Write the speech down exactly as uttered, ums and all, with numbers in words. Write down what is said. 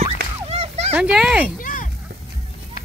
Sanjay.